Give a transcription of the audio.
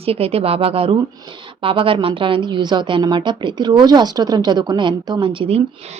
అయితే బాబాగారి మంత్రాలు అనేది యూజ్ అవుతాయి అన్నమాట. ప్రతిరోజు అష్టోత్తరం చదువుకున్న ఎంతో మంచిది.